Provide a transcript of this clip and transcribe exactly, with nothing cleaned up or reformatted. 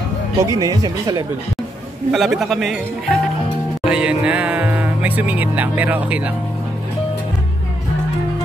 Pogi na yan, siyempre sa level. Malapit na kami. Ayan na. May sumingit lang, pero okay lang.